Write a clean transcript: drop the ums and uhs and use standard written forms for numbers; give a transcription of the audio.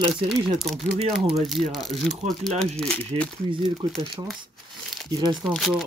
La série, j'attends plus rien, on va dire. Je crois que là, j'ai épuisé le quota chance. Il reste encore.